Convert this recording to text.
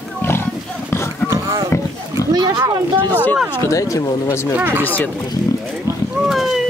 Ну я ж вам дала. Через сеточку дайте ему, он возьмет через сетку.